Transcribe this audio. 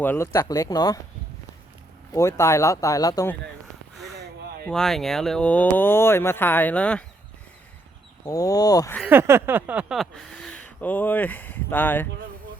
หัวรถจักรเล็กเนาะ โอ้ยตายแล้วตายแล้วต้อง ไหว้แงเลย โอ้ยมาถ่ายแล้ว โอ้ โอ้ยตาย คนละคน